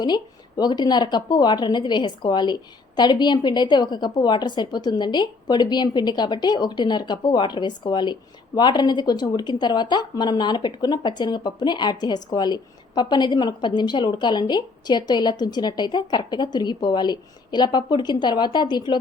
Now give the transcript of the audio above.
1.5 cup water అనేది వేసేసుకోవాలి. తడి బియ్యం పిండి అయితే 1 కప్పు వాటర్ సరిపోతుందండి. పొడి బియ్యం పిండి కాబట్టి 1.5 కప్పు వాటర్ వేసుకోవాలి. వాటర్ అనేది కొంచెం ఉడికిన తర్వాత మనం నానబెట్టుకున్న పచ్చెనగ పప్పుని యాడ్ చేసుకోవాలి. పప్పు అనేది మనకు 10 నిమిషాలు ఉడకాలండి. చేత్తో ఇలా తుంచినట్టయితే కరెక్ట్గా తురిగిపోవాలి. ఇలా పప్పు ఉడికిన తర్వాత దీంట్లో